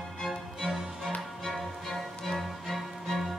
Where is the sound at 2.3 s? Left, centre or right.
Centre.